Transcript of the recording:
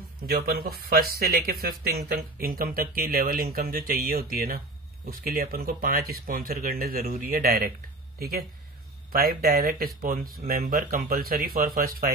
जो अपन को फर्स्ट से लेके फिफ्थ इनकम तक की लेवल इनकम जो चाहिए होती है ना, उसके लिए अपन को 5 स्पॉन्सर करने जरूरी है डायरेक्ट, ठीक है। 5 direct member compulsory for first 5।